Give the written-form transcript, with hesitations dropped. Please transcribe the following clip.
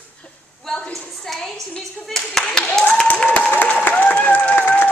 Welcome to the stage, the Musical Theatre Beginners.